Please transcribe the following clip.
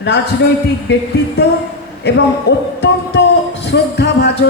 রাজনৈতিক ব্যক্তিত্ব এবং অত্যন্ত শ্রদ্ধাভাজন।